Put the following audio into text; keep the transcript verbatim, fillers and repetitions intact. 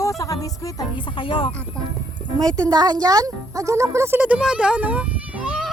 Saka biskwit, tag-isa kayo. Apo. May tindahan dyan? Ah, dyan lang pala sila dumadaan, oh.